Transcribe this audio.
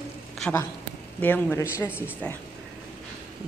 가방 내용물을 실을 수 있어요.